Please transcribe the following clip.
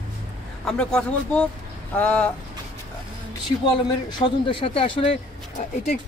আমরা কথা বলবো শিপু আলমের স্বজনদের সাথে। আসলে এটা।